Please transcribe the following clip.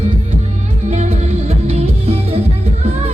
ในวันวันนี้เล่นตะน้อ